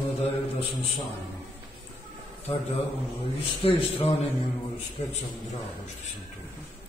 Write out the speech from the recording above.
Da sam sam. Tako da, ono, iz te strane mi je ono specijalno drago što sam tu.